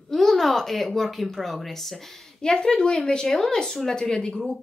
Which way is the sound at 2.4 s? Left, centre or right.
Centre.